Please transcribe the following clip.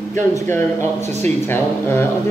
Going to go up to Seatown.